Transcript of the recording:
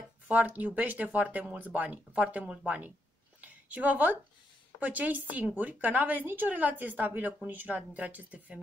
Iubește foarte mulți bani, foarte mult banii. Și vă văd pe cei singuri, că n-aveți nicio relație stabilă cu niciuna dintre aceste femei.